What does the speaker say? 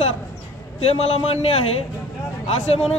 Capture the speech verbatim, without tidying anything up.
ते मला मान्य आहे असे म्हणून.